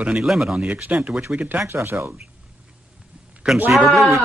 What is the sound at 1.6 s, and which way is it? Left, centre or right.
Speech, right.